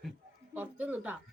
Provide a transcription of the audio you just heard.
കുറച്ച് നിട്ടാ.